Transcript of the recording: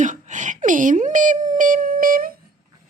Mim, mim, mim, mim.